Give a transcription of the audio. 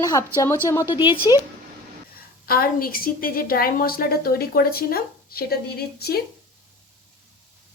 Half চামচের মতো দিয়েছি। আর মিক্সিতে যে ড্রাই মশলাটা তৈরি করেছিলাম সেটা দিয়ে দিচ্ছি।